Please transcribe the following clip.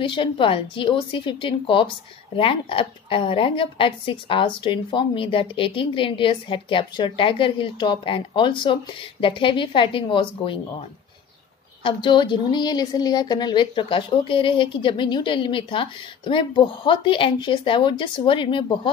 Krishan Pal, GOC 15 Corps, rang up at 6 hours to inform me that 18 Grenadiers had captured Tiger Hill Top and also that heavy fighting was going on. अब जो जिन्होंने ये lesson लिखा है colonel Ved Prakash, वो कह रहे हैं कि जब मैं न्यू दिल्ली में था तो मैं बहुत ही एंशियस था, वो जस्ट वरीड, मैं बहुत।